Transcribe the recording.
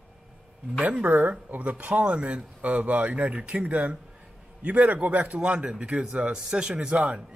Member of the Parliament of United Kingdom, you better go back to London because session is on.